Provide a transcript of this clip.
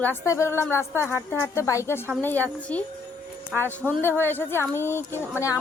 রাস্তায় বেরোলাম, রাস্তায় হাঁটতে হাঁটতে বাইকের সামনেই যাচ্ছি। আর সন্ধে হয়ে এসেছে। আমি মানে।